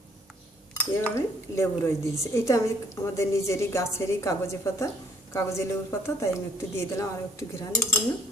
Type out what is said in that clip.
এভাবে লেবু রস দিয়েছি। এটা আমি আমাদের নিজেরই গাছেরই কাগজে পাতা, কাগজে লেবুর পাতা, তাই আমি একটু দিয়ে দিলাম আর একটু ঘ্রাণের জন্য।